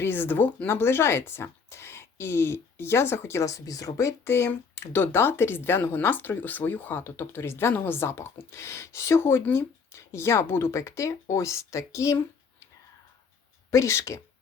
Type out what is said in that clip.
Різдво наближається. І я захотіла собі зробити, додати різдвяного настрою у свою хату, тобто різдвяного запаху. Сьогодні я буду пекти ось такі пиріжки.